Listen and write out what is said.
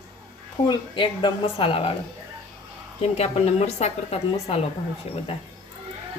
ફૂલ એકદમ મસાલાવાળો, કેમ કે આપણને મરસા કરતાં મસાલો ભાવશે બધા.